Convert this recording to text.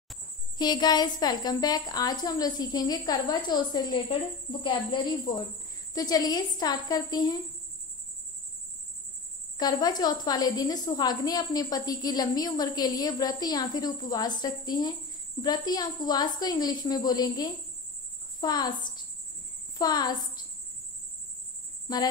Hey guys, welcome back. आज हम लोग सीखेंगे करवा चौथ से related vocabulary word. तो चलिए स्टार्ट करते हैं। करवा चौथ वाले दिन सुहागने अपने पति की लंबी उम्र के लिए व्रत या फिर उपवास रखती हैं। व्रत या उपवास को इंग्लिश में बोलेंगे फास्ट। फास्ट। हमारा।